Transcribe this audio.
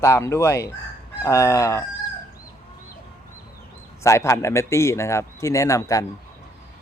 ตามด้วย สายพันธุ์อเมตี้นะครับ ที่แนะนำกัน